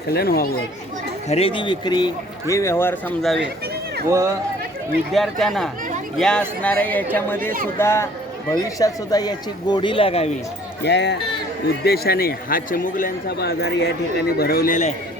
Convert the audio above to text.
आकलन व्हावं, खरेदी विक्री हे व्यवहार समजावे व विद्यार्थ्यांना या असणाऱ्या याच्यामध्ये सुद्धा भविष्यात सुद्धा याची गोडी लागावी या उद्देशाने हा चिमुकल्यांचा बाजार या ठिकाणी भरवलेला आहे.